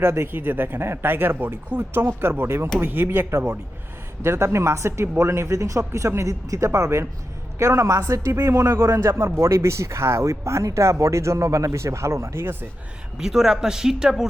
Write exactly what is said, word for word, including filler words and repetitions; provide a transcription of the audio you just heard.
দেখি যে দেখেন, হ্যাঁ, টাইগার বডি, খুবই চমৎকার বডি এবং খুবই হেভি একটা বডি, যেটাতে আপনি মাছের টিপ বলেন, এভরিথিং সব কিছু আপনি দিতে পারবেন। কেননা মাছের টিপেই মনে করেন যে আপনার বডি বেশি খায়, ওই পানিটা বডির জন্য মানে বেশি ভালো না, ঠিক আছে? ভিতরে আপনার শীতটা।